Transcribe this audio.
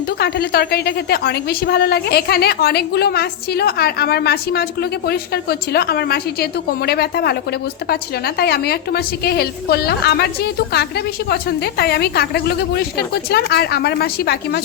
কিন্তু কাঁঠালের তরকারিটা খেতে অনেক বেশি ভালো লাগে। এখানে অনেকগুলো মাছ ছিল আর আমার মাসি মাছগুলোকে পরিষ্কার করছিল। আমার মাসি যেহেতু কোমরে ব্যথা, ভালো করে বুঝতে পারছিল না, তাই আমিও একটু মাসিকে হেল্প করলাম। আমার যেহেতু কাঁকড়া বেশি পছন্দের, তাই আমি কাঁকড়াগুলোকে পরিষ্কার করছিলাম আর আমার মাসি বাকি মাছ।